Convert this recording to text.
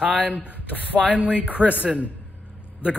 Time to finally christen the